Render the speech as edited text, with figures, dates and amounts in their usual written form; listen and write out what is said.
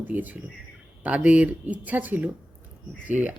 দিয়েছিল। তাদের ইচ্ছা ছিল যে।